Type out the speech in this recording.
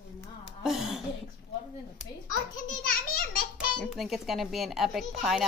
Or not. I was gonna get exploded in the face. Oh, can you get me a mitten? You think it's going to be an epic pineapple?